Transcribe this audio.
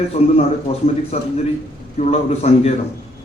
സ്വന്തം നാട് കോസ്മെറ്റിക് സർജറിക്കുള്ള ഒരു സങ്കേതം.